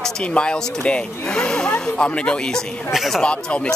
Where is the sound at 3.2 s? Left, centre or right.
Centre.